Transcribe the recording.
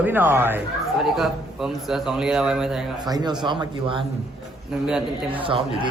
พี่หน่อย สวัสดีครับ ผมเสือสองลีลาวัยมวยไทยครับ ไฟต์นี้เราซ้อมมากี่วัน 1 เดือนเต็มๆครับ ซ้อมอยู่ที่